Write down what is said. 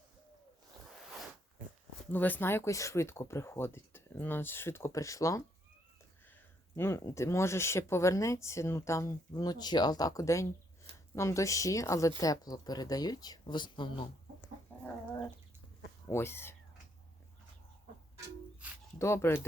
Ну, весна якось швидко приходить. Вона швидко прийшла. Ну, може, ще повернеться, ну там вночі, але так день. Нам дощі, але тепло передають в основному. Ось. Добре.